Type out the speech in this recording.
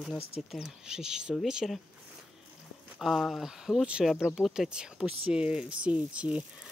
У нас где-то 6 часов вечера. А лучше обработать после все эти.